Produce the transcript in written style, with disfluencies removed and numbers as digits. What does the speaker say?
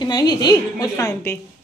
महंगी थी उस टाइम पे।